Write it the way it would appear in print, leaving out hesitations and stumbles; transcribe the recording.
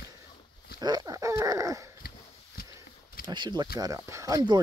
I should look that up. I'm going